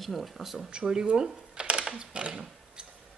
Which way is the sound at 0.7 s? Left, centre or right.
Centre.